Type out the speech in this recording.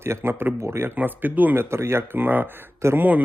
Як на прибор, як на спідометр, як на термометр.